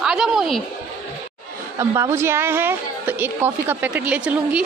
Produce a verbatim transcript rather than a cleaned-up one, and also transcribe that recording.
आजा मोही। अब बाबूजी आए हैं तो एक कॉफ़ी का पैकेट ले चलूँगी।